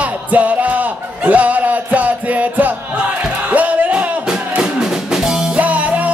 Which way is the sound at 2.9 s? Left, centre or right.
Right.